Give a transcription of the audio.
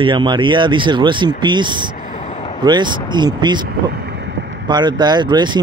Se llamaría, dice Rest in Peace, Rest in Peace Paradise, Rest in.